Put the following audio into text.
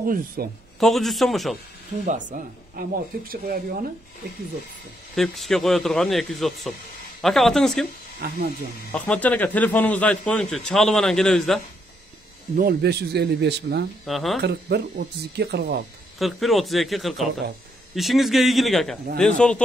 900 сом. 900 сом ошол. Тумбасы, а могу тепкичке коёдуганы 230 сом. Тепкичке кое турганы 230 сом. Ака, атыңыз ким? Ахматжан. Ахматжан ака, телефонуңузду айтып коюңузчу, чалып анан келебиз да. 0555 bilan 41 32 46. 41 32 46. Ишиңизге ийгилик, ака. Ден соолук.